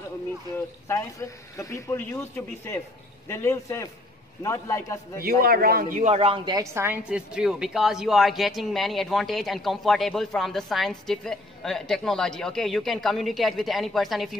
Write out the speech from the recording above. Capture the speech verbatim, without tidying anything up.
Means uh, science, the people used to be safe. They live safe, not like us. Like You are wrong. You are wrong. That science is true because you are getting many advantage and comfortable from the scientific uh, technology. Okay, you can communicate with any person if you.